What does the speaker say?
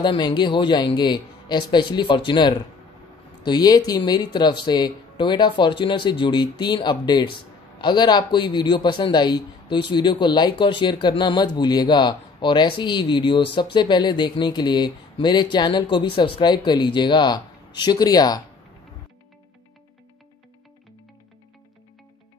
महंगे हो जाएंगे, स्पेशली फॉर्च्यूनर। तो ये थी मेरी तरफ से टोयोटा फॉर्च्यूनर से जुड़ी 3 अपडेट्स। अगर आपको ये वीडियो पसंद आई तो इस वीडियो को लाइक और शेयर करना मत भूलिएगा और ऐसी ही वीडियो सबसे पहले देखने के लिए मेरे चैनल को भी सब्सक्राइब कर लीजिएगा। शुक्रिया।